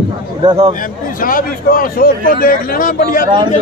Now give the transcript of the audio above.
हुड्डा साहब। एमपी साहब, इसको अशोक को देख लेना बढ़िया।